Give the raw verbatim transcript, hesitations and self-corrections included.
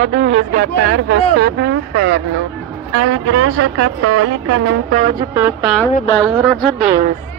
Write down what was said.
Podem resgatar você do inferno. A Igreja Católica não pode poupá-lo da ira de Deus.